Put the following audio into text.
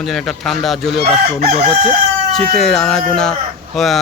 যেন একটা ঠান্ডা জলীয় বাষ্প অনুভব হচ্ছে। শীতের আনাগোনা।